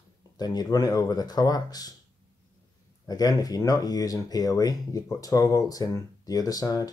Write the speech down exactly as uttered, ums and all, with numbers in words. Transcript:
Then you'd run it over the coax. Again, if you're not using P O E, you'd put twelve volts in the other side.